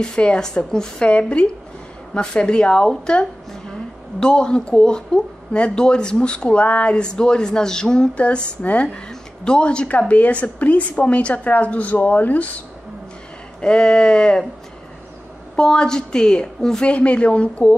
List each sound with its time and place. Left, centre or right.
0.0 s speech: centre
1.0 s a woman's voice: left
13.6 s speech: centre
15.5 s a woman's voice: centre